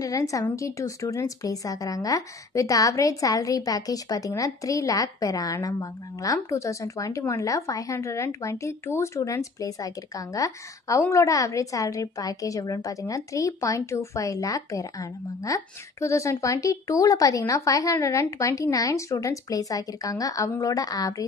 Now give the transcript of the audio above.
172 students place ஆகுறாங்க. With average salary package பார்த்தீங்கன்னா 3 lakh per annum வாங்குறாங்களாம். 2021இல் 522 students place ஆகியிருக்காங்க. அவங்களோட average salary package எவ்வளோன்னு பார்த்தீங்கன்னா 3.25 lakh per ஆனமாங்க. 2022ல் பார்த்தீங்கன்னா 529 ஸ்டூடெண்ட்ஸ் பிளேஸ் ஆகியிருக்காங்க. அவங்களோட ஆவரேஜ்